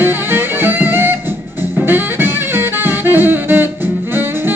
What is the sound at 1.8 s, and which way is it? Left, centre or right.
Saxophone, right.